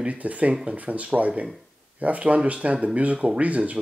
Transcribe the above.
You need to think when transcribing. You have to understand the musical reasons for